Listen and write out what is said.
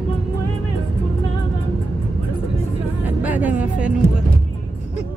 Gad bagay mwen fè nou wè.